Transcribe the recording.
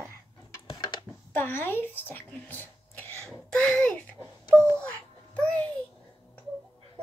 5 seconds. 5, 4, 3, 2.